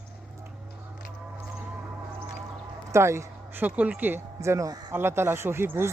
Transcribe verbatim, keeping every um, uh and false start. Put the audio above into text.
তাই সকলকে যেন আল্লাহ তাআলা সহি বুঝ।